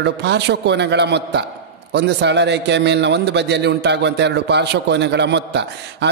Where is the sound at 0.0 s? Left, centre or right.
Right.